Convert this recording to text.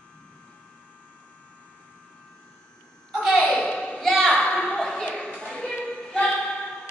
Okay, yeah, good boy. Here, right here. Jump.